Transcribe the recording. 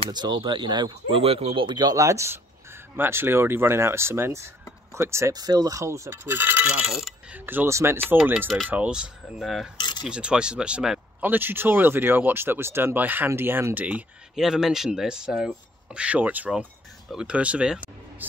At all, but you know, we're working with what we got, lads. I'm actually already running out of cement. Quick tip, fill the holes up with gravel, because all the cement is falling into those holes, and it's using twice as much cement. On the tutorial video I watched that was done by Handy Andy, he never mentioned this, so I'm sure it's wrong, but we persevere.